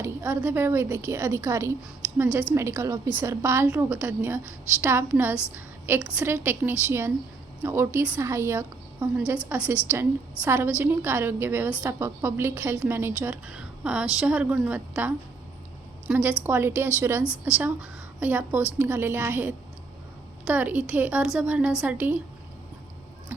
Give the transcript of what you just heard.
अर्धवेळ वैद्यकीय अधिकारी म्हणजेच medical officer, बालरोगतज्ञ, staff nurse, X-ray technician, OT सहाय्यक म्हणजेच असिस्टंट, सार्वजनिक आरोग्य व्यवस्थापक, public health manager, शहर गुणवत्ता म्हणजेच क्वालिटी अश्युरन्स अशा या पोस्ट निघालेल्या आहेत. तर इथे अर्ज भरण्यासाठी.